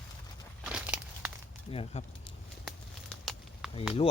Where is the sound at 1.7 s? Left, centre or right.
Left.